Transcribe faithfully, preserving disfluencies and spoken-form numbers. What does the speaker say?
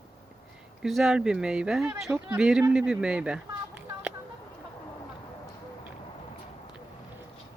Güzel bir meyve, çok verimli bir meyve.